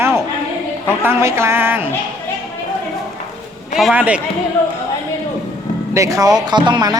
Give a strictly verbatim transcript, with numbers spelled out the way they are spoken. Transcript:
ว ต้องตั้งไว้กลาง เพราะว่าเด็ก เด็กเขาเขาต้องมา